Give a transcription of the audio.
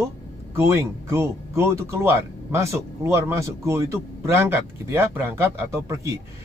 going, go, go itu keluar, masuk, keluar, masuk. Go itu berangkat gitu ya, berangkat atau pergi.